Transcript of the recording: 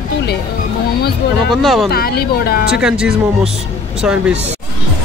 ತೂಲೆ ಮೋಮೋಸ್ ಬೋಡ ತಾಲಿ ಬೋಡ chicken cheese momos 7 piece.